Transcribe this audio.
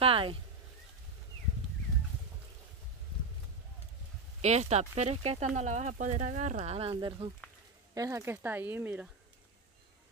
Cae. Esta, pero es que esta no la vas a poder agarrar, Anderson. Esa que está ahí, mira.